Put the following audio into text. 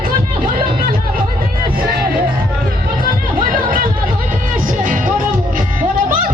পাগলে হলো মেলা নদী এসে, পাগলে হলো মেলা নদী এসে, ওরে মন, ওরে মন।